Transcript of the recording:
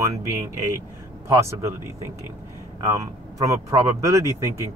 One being a possibility thinking. From a probability thinking